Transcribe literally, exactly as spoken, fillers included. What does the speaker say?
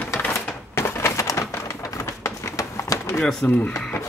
We got some